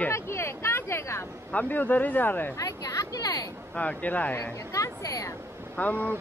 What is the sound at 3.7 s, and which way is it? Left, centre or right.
Speech, left.